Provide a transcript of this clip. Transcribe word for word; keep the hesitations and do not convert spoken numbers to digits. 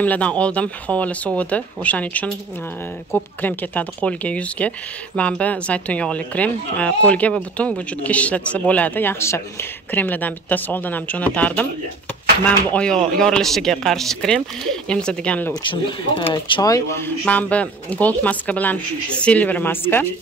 Kremlardan oldim, havolar sovidi, o'shaning uchun e, ko'p krem ketadi qo'lga, yuzga. Mana bu zaytun yog'li krem, e, qo'lga va butun vujudga ishlatsa bo'ladi, yaxshi kremlardan bittasi, oldin ham jo'natardim. Mana bu oyoq yorilishiga qarshi krem, emizadiganlar uchun e, choy. Mana bu gold maska bilan silver maska.